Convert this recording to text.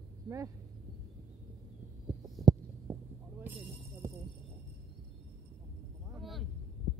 Smash. Åh, det var ikke den. Hvor er det gode. Come on.